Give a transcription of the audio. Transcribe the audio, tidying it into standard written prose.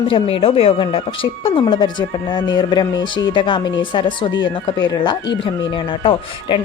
ബ്രഹ്മിയുടെ ഉപയോഗമുണ്ട്. പക്ഷേ ഇപ്പം നമ്മൾ പരിചയപ്പെടുന്നത് നീർബ്രഹ്മി, ശീതകാമിനി, സരസ്വതി എന്നൊക്കെ പേരുള്ള ഈ ബ്രഹ്മീനെയാണ് കേട്ടോ.